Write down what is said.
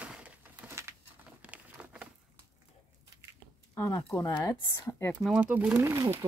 A nakonec, jakmile to budu mít hotové,